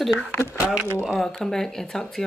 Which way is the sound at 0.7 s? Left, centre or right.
Centre.